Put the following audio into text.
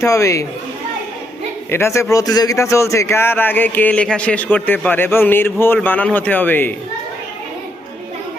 হবে। এটা হচ্ছে প্রতিযোগিতা চলছে, কার আগে কে লেখা শেষ করতে পারে এবং নির্ভুল বানান হতে হবে।